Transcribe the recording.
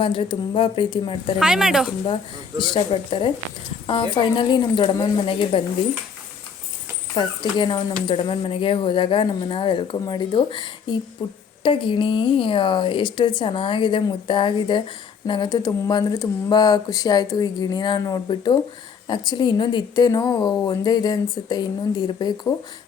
ಅಂದರೆ ತುಂಬ ಪ್ರೀತಿ ಮಾಡ್ತಾರೆ, ಹಾಯ್ ಮಾಡು. ತುಂಬ ಇಷ್ಟಪಡ್ತಾರೆ. ಫೈನಲಿ ನಮ್ಮ ದೊಡ್ಡಮ್ಮನ ಮನೆಗೆ ಬಂದ್ವಿ. ಫಸ್ಟಿಗೆ ನಾವು ನಮ್ಮ ದೊಡ್ಡಮ್ಮನ ಮನೆಗೆ ಹೋದಾಗ ನಮ್ಮನ್ನು welcome ಮಾಡಿದ್ದು ಈ ಪುಟ್ಟ ಗಿಣಿ. ಎಷ್ಟು ಚೆನ್ನಾಗಿದೆ, ಮುದ್ದಾಗಿದೆ. ನನಗಂತೂ ತುಂಬ ಅಂದರೆ ತುಂಬ ಖುಷಿ ಆಯಿತು ಈ ಗಿಣಿನ ನೋಡಿಬಿಟ್ಟು. ಆ್ಯಕ್ಚುಲಿ ಇನ್ನೊಂದು ಇತ್ತೇನೋ, ಒಂದೇ ಇದೆ ಅನಿಸುತ್ತೆ, ಇನ್ನೊಂದು ಇರಬೇಕು.